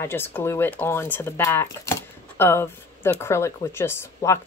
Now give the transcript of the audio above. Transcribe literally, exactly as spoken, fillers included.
I just glue it onto the back of the acrylic with just Loctite.